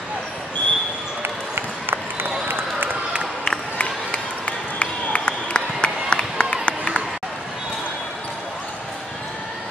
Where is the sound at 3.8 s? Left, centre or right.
Left.